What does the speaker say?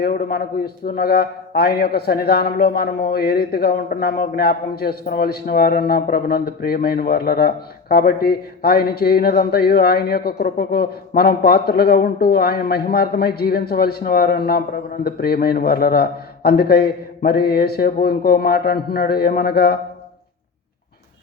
దేవుడు మనకు ఇస్తుండగా ఆయన యొక్క సన్నిధానంలో మనము ఏ రీతిగా ఉంటున్నామో జ్ఞాపకం చేసుకునవలసిన వారు ప్రభునందు ప్రియమైన వారులరా. కాబట్టి ఆయన చేయనదంతయు ఆయన యొక్క కృపకు మనం పాత్రలుగా ఉంటూ ఆయన మహిమార్థమై జీవించవలసిన వారు ఉన్నాం ప్రభునందు ప్రియమైన వారులరా. అందుకై మరి యోసేపు ఇంకో మాట అంటున్నాడు, ఏమనగా.